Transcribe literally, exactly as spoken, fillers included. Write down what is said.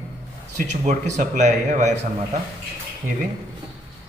Switch బోర్డ్కి supply అయ్యే wires అన్నమాట ఇవి.